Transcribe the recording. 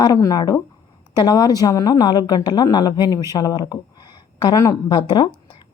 నాడు తెల్లవారుజామున 4:40 వరకు. కరణం భద్ర.